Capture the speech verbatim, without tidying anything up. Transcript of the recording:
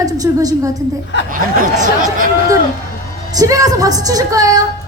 좀 즐거우신 것 같은데 지역 주민분들 집에 가서 박수 치실 거예요?